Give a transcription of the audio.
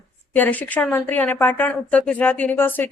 ત્યારે શિક્ષણ મંત્રી અને પાટણ ઉત્તર ગુજરાત યુનિવર્સિટી.